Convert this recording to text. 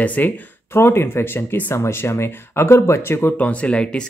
जैसे throat infection की समस्या में अगर बच्चे को टॉन्सिलाइटिस।